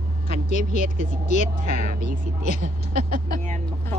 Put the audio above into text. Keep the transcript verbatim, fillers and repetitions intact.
คันเก็บเห็ดก็สิเก็ดหาไปจังซี่ติ แม่นบ่